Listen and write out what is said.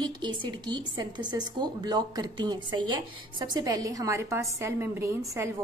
Acid की synthesis को block करती हैं, सही है। सबसे पहले हमारे पास cell membrane, cell